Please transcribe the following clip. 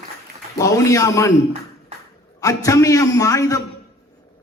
வவுனியா மண் அச்சமயம் ஆயுத.